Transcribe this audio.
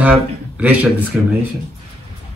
Have racial discrimination.